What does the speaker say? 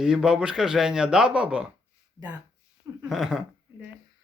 І бабушка Женя, да, баба? Да. Да.